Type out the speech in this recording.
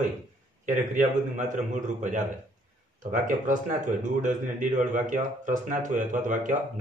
હોય ત્યારે ક્રિયાપદનું માત્ર મૂળ રૂપ જ આવે. તો વાક્ય પ્રશ્નાર્થ હોય, do, does ને ડીડ વાળું વાક્ય પ્રશ્નાર્થ હોય અથવા તો વાક્ય.